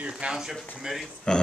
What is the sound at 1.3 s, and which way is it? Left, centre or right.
Speech, centre.